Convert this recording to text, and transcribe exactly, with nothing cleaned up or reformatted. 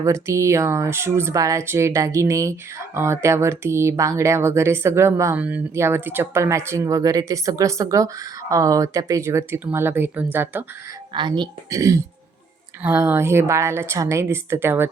वरती शूज बाळाचे, दागिने, त्यावरती बांगड्या वगैरे सगळं, यावरती चप्पल मॅचिंग वगैरे ते सगळं सगळं त्या पेजवरती तुम्हाला भेटून जातं. आणि हे बाळाला छानही दिसतं त्यावर.